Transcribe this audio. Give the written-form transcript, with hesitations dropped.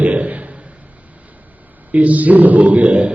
گیا، ایہہ سدھ ہو گیا۔